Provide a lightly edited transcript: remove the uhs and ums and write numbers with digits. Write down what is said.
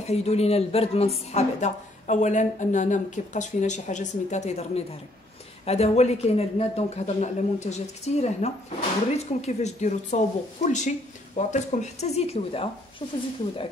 حيدوا لينا البرد من الصحة بعدا. اولا اننا ما كيبقاش فينا شي حاجة سميتها تيضرني ظهري. هذا هو اللي كاين البنات. donc هضرنا على منتجات كثيرة هنا، وريتكم كيفاش ديروا تصاوبوا كلشي، وعطيتكم حتى زيت الودعه. شوفوا زيت الودعه.